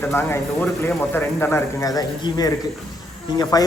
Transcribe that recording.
இருந்தாங்க. இந்த ஊருக்குள்ளேயே மொத்தம் 2 அணை இருக்குங்க. அதான் இங்கேயுமே இருக்குது. நீங்கள் 5